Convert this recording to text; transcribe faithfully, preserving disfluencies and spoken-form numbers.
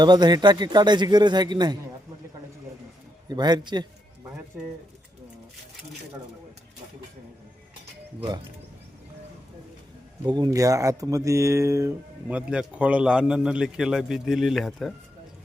आता हे टाके काढायची गरज आहे की नाही? नाही, आतमधले काढायची गरज नसते. हे बाहेरचे? बाहेरचे अं, स्टीलचे काढावं लागतात, बाकी दुसरे नाही काढायचे. बर, बघून घ्या. आतमध्ये मधल्या खोळाला अन्ननलिकेला बी दिलेले हात.